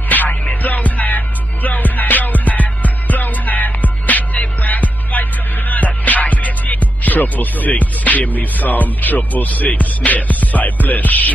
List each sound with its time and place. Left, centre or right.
0.1 s music: left